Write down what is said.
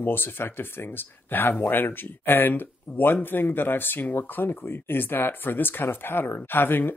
Most effective things to have more energy. And one thing that I've seen work clinically is that for this kind of pattern, having